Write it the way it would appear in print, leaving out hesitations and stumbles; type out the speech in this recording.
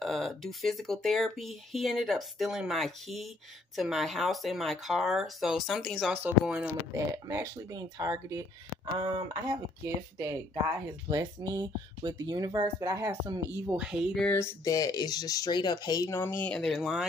do physical therapy. He ended up stealing my key to my house and my car. So something's also going on with that. I'm actually being targeted. I have a gift that God has blessed me with the universe, but I have some evil haters that is just straight up hating on me, and they're lying.